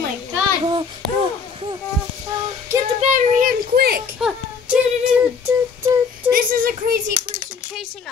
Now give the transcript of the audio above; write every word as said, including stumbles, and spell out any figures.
My God. Get the battery in quick. Get it in. This is a crazy person chasing.